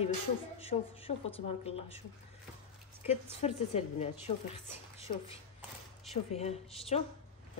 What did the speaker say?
شوف شوف شوفوا تبارك الله، شوف كتفرتت البنات. شوفي أختي، شوفي شوفي، ها شفتوا.